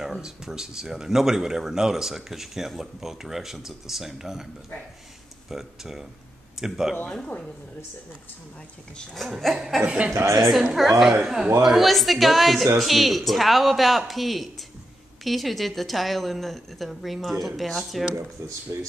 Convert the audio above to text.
Versus the other. Nobody would ever notice it because you can't look both directions at the same time. Right. But it bugged me. Well, I'm going to notice it next time I take a shower in there. But the This isn't diagonal, perfect. why? Who was the What guy that possessed me to Pete? How about Pete? Pete, who did the tile in the remodeled Yeah, screwed bathroom. up the space.